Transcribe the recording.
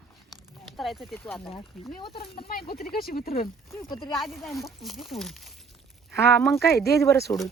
उतरायचं ते तू आता. मी उतरन, पण माझी कुत्री कशी उतरन? तुम्ही कुत्री आधी जाईन बघ, दे सोडून. हा, मग काय, दे बरं सोडून.